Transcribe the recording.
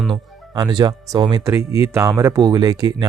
അനുജ സൗമിത്രി, ഈ താമരപ്പൂവിലേക്ക്.